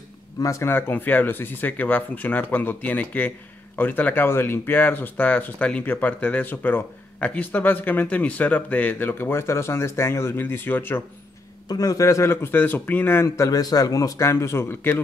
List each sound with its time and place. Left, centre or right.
0.4 s speech: left
11.7 s a man's voice: left
13.5 s a man's voice: left